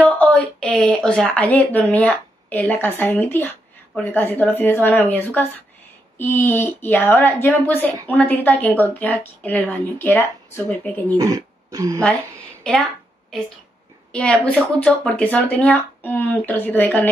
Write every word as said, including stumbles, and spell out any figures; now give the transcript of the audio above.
Yo hoy, eh, o sea, ayer dormía en la casa de mi tía, porque casi todos los fines de semana voy a su casa. Y, y ahora yo me puse una tirita que encontré aquí en el baño, que era súper pequeñita, ¿vale? Era esto. Y me la puse justo porque solo tenía un trocito de carne.